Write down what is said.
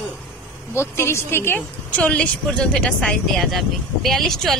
32 থেকে 40 পর্যন্ত এটা সাইজ দেওয়া যাবে, 42 44।